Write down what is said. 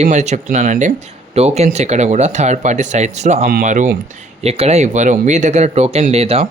మరి చెప్తున్నానండి, టోకెన్స్ ఎక్కడ కూడా థర్డ్ పార్టీ సైట్స్లో అమ్మరు, ఎక్కడ ఇవ్వరు. మీ దగ్గర టోకెన్ లేదా?